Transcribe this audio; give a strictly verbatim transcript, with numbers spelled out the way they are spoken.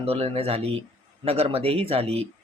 आंदोलने झाली, नगरमध्येही झाली.